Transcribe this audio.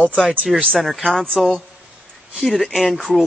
Multi-tier center console, heated and cooled.